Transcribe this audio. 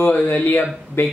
വലിയ.